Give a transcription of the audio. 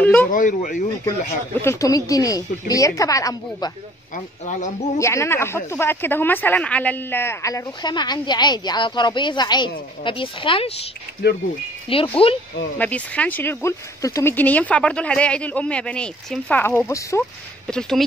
زراير وعيون وكل حاجة. ب 300 جنيه. 300 بيركب على الانبوبة. على الانبوبة ممكن يعني أنا احطه بقى كده اهو مثلا على الرخامه عندي عادي، على ترابيزة عادي. ما بيسخنش. ليه رجول. ليه رجول؟ ما بيسخنش، ليه رجول. 300 جنيه. ينفع برضو الهدايا عيد الام يا بنات، ينفع اهو. بصوا ب 300.